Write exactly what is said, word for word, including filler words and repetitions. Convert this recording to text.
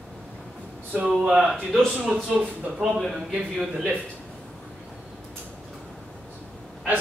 So uh, Theodorsen will solve the problem and give you the lift. As